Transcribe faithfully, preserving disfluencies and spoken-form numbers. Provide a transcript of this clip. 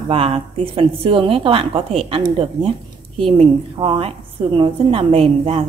Và cái phần xương ấy các bạn có thể ăn được nhé. Khi mình kho ấy, xương nó rất là mềm ra.